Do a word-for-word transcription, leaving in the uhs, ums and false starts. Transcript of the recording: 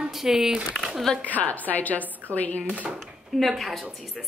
To the cups I just cleaned. No casualties this